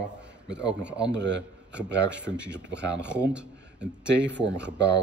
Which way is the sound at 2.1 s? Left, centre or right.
Centre.